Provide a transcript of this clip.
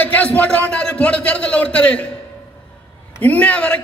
Case போடுறோம் போன தேர்தலில் ஒருத்தர் இன்னே வரைக்கும்.